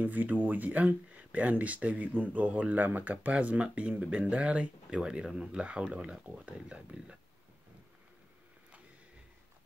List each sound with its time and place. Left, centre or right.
0.0 s speech: right
4.9 s speech: centre